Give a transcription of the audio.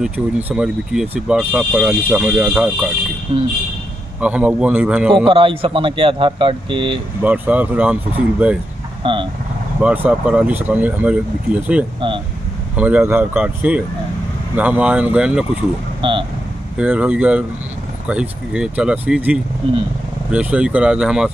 चोरी से हमारी बिटिया से बार साफ करा ली से हमारे आधार कार्ड के। अब हम वो नहीं बना को कराई सपना के आधार कार्ड के? बार साहब राम सुशील बैद। हाँ। बार साहब करा ली सपने हमारे बिटिया से। हाँ। हमारे आधार कार्ड से। हाँ। न हम आए न गए न कुछ। हाँ। फिर हो गया कहीं के चला सीधी रजिस्ट्री करा दे हमारे।